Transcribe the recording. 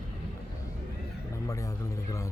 நம்முடைய ஆட்கள் இருக்கிறாங்க.